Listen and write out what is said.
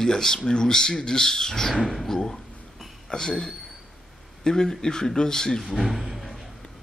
Yes, we will see this grow. I say, even if you don't see it grow,